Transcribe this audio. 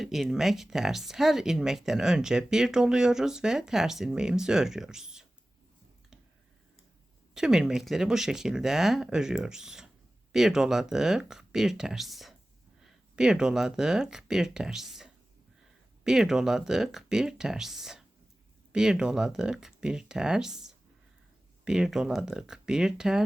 İlmek ters. Her ilmekten önce bir doluyoruz ve ters ilmeğimizi örüyoruz. Tüm ilmekleri bu şekilde örüyoruz. Bir doladık, bir ters. Bir doladık, bir ters. Bir doladık, bir ters. Bir doladık, bir ters. Bir doladık, bir ters.